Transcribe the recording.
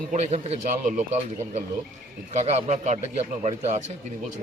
করে এখান থেকে জানলো লোকাল যেখানকার লোক, কাকা আপনার কার্ডটা কি আপনার বাড়িতে আছে? তিনি বলছেন।